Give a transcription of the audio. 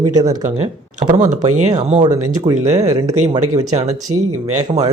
தான் இருக்காங்க. அப்புறமா அந்த பையன் அம்மாவோட நெஞ்சுக்குழியில் ரெண்டு கையும் மடக்கி வச்சு அணைச்சி வேகமாக.